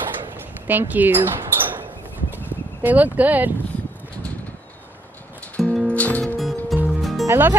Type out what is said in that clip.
Thank you. They look good. I love